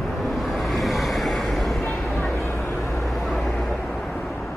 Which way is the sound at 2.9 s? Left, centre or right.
Centre.